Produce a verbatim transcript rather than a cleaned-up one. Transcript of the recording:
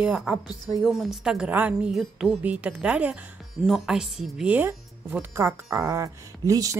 об своем инстаграме, ютубе и так далее, но о себе, вот как о личной